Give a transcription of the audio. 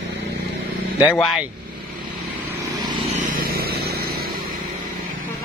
Để quay.